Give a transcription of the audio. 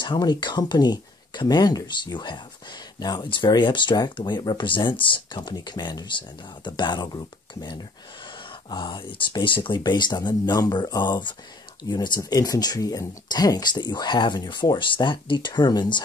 How many company commanders you have. Now, it's very abstract the way it represents company commanders and the battle group commander. It's basically based on the number of units of infantry and tanks that you have in your force. That determines